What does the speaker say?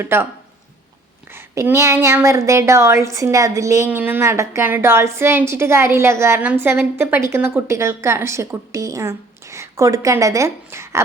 കേട്ടോ. പിന്നെ ഞാൻ വെറുതെ ഡോൾസിന്റെ അതിലേ ഇങ്ങനെ നടക്കുകയാണ്. ഡോൾസ് മേടിച്ചിട്ട് കാര്യമില്ല, കാരണം 7th പഠിക്കുന്ന കുട്ടികൾക്ക് പക്ഷേ കുട്ടി കൊടുക്കേണ്ടത്.